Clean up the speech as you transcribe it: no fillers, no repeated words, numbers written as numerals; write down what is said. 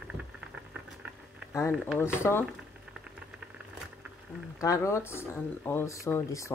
And also carrots, and also this